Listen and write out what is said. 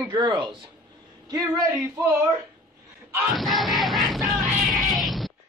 Girls, get ready for Ultimate Wrestling!